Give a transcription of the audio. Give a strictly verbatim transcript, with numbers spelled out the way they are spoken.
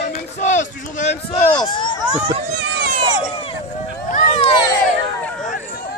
Dans le même sens, toujours dans le même sens.